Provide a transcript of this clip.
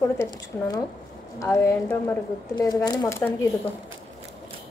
కూడా తెప్పించుకున్నాను. అవి ఏంటో మరి గుర్తులేదు కానీ మొత్తానికి ఇదిగో.